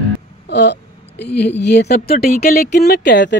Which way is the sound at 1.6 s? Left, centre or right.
Left.